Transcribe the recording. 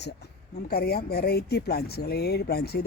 നമുക്കറിയാം variety പ്ലാന്റ്സുകൾ, 7 plants.